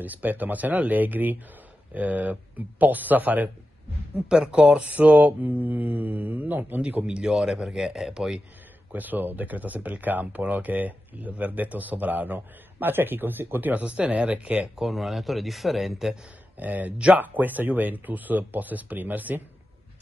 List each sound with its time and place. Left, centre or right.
0.0 s speech: right
4.3 s speech: centre; by 6.8 s right
6.8 s speech: right
8.9 s speech: right
13.8 s speech: right
14.8 s speech: centre
16.5 s speech: right